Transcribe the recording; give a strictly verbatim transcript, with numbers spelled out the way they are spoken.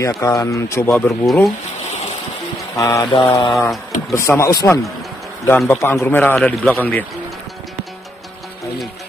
Akan coba berburu. Ada bersama Usman dan Bapak Anggur Merah ada di belakang dia. Nah, ini.